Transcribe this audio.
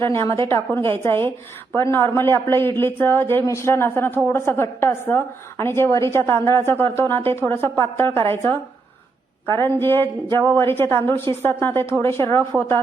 यामध्ये टाकून घ्यायचं आहे. पण नॉर्मली आपलं इडलीचं जे मिश्रण असतं ना, थोडंसं घट्ट असतं आणि जे वरीच्या तांदळाचं करतो ना, ते थोडंसं पातळ करायचं, कारण जेव्हा वरीचे तांदूळ शिजतात ना, ते थोडेसे रफ होतात.